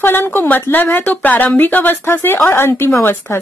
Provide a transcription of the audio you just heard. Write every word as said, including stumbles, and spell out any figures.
फलन को मतलब है तो प्रारंभिक अवस्था से और अंतिम अवस्था।